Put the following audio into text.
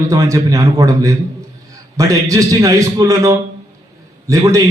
అని చెప్పి నేను అనుకోవడం లేదు. But existing high స్కూల్లోనో లేకుంటే.